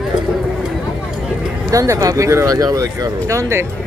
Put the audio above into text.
¿Dónde, papi? Tú tienes la llave del carro. ¿Dónde?